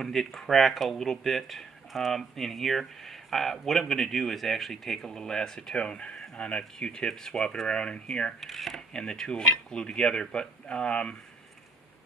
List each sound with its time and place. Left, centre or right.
0.0 s speech: centre
7.6 s speech: left
8.4 s speech: centre
9.1 s speech: centre